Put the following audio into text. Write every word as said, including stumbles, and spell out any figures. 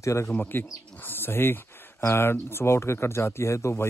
अगर मक्की सही सुबह उठ कर कट जाती है तो भाई।